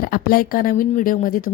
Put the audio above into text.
आपल्या एका नवीन व्हिडिओमध्ये.